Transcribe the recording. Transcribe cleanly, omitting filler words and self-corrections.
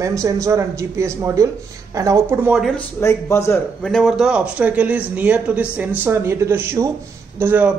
MEMS sensor and GPS module, and output modules like buzzer. Whenever the obstacle is near to the sensor, near to the shoe, the